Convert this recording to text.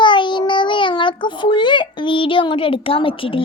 പറയുന്നത് ഞങ്ങൾക്ക് full video അങ്ങോട്ട് എടുക്കാൻ പറ്റിയിട്ടില്ല.